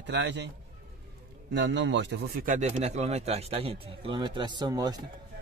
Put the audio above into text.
Quilometragem. Não, não mostra. Eu vou ficar devendo a quilometragem, tá, gente? A quilometragem só mostra.